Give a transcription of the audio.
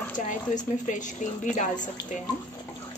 आप चाहें तो इसमें फ्रेश क्रीम भी डाल सकते हैं।